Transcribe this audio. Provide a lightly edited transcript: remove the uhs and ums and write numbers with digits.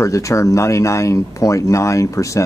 Heard the term 99.9%